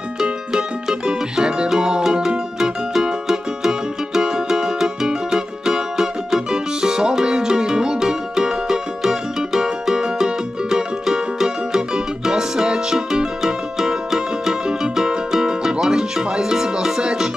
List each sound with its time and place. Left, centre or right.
0.2 s music: centre